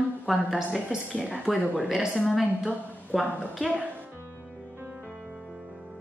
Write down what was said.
Cuantas veces quiera. Puedo volver a ese momento cuando quiera.